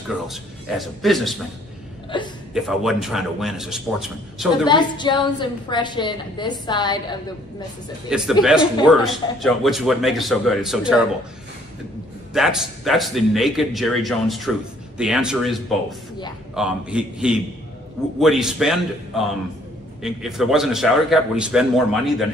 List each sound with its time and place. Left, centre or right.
0.3 s a man's voice: centre
2.1 s a woman's voice: centre
2.5 s a man's voice: centre
4.6 s a woman's voice: centre
8.1 s a man's voice: centre
12.4 s a man's voice: centre